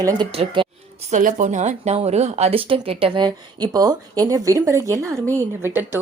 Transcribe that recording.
இழந்துட்டு இருக்கேன். சொல்ல போனா நான் ஒரு அதிர்ஷ்டம் கெட்டவன். இப்போ என்னை விரும்புற எல்லாருமே என்னை விட்டு.